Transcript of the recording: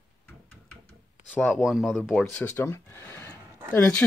Slot 1 motherboard system. And it's just